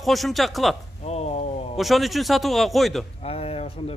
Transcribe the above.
Кошумча кылат. Ооба. Ошон үчүн сатууга койду. Ошондой.